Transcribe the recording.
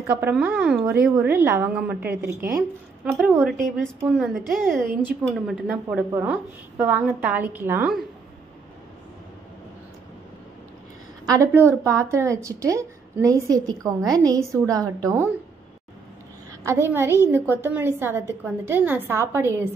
அதுக்கப்புறமா ஒரே ஒரு லவங்கம் மட்டும் எடுத்திருக்கேன். அப்புறம் ஒரு டேபிள் ஸ்பூன் வந்துட்டு இஞ்சி பூண்டு மட்டும்தான் போட போகிறோம். இப்போ வாங்க தாளிக்கலாம். அடுப்பில் ஒரு பாத்திரம் வச்சுட்டு நெய் சேர்த்திக்கோங்க. நெய் சூடாகட்டும். அதே மாதிரி இந்த கொத்தமல்லி சாதத்துக்கு வந்துட்டு நான் சாப்பாடு